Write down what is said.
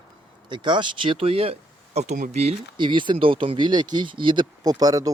Яка зчитує автомобіль і відстань до автомобіля, який їде попереду.